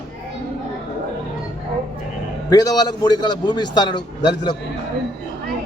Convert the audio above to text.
పేదవాళ్ళకు 3 ఎకరాల భూమి ఇస్తానడు దళితులకు.